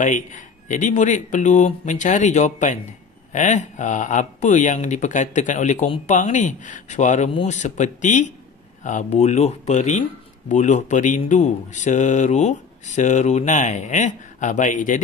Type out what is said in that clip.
Baik. Jadi murid perlu mencari jawapan. Apa yang diperkatakan oleh kompang ni? Suaramu seperti buluh perindu, serunai. Baik. Jadi